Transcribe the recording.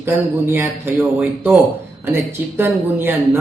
Chikungunya થયો હોય તો અને ચિકનગુનિયા ન.